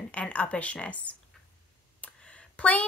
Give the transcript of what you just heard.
and uppishness. Plain